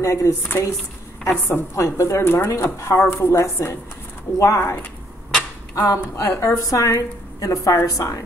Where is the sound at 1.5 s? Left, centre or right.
Left.